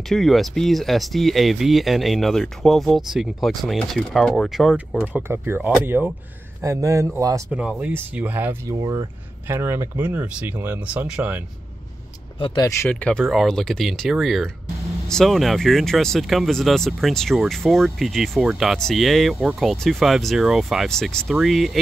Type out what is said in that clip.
Two USBs, SD, AV, and another 12 volt, so you can plug something into power or charge or hook up your audio. And then last but not least, you have your panoramic moonroof so you can land the sunshine. But that should cover our look at the interior. So now if you're interested, come visit us at Prince George Ford, pgford.ca, or call 250-563-87.